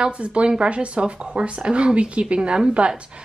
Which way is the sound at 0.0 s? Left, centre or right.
Right.